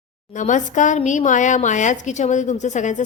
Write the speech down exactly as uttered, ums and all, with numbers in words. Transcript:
नमस्कार, मी माया, मायाच किचनमध्ये तुमचं सगळ्यांचं.